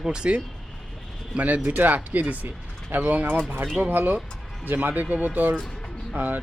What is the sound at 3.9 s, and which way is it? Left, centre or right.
Speech, right.